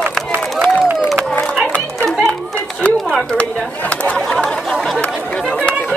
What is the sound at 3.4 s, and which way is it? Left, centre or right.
Chatter, left.